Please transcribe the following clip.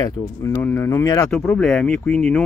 Non mi ha dato problemi e quindi non